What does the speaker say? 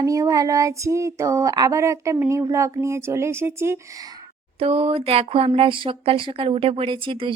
আমিও ভালো আছি। তো আবারও একটা মিনি ব্লগ নিয়ে চলে এসেছি। তো দেখো, আমরা সকাল সকাল উঠে পড়েছি।